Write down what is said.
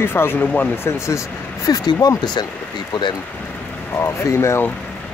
2001 the census, 51% of the people then are female.